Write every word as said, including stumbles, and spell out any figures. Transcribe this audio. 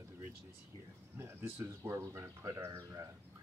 The ridges here. This is where we're gonna put our uh,